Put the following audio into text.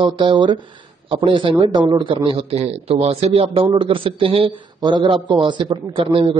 होता है और अपने असाइनमेंट डाउनलोड करने होते हैं, तो वहां से भी आप डाउनलोड कर सकते हैं। और अगर आपको वहां से करने में कोई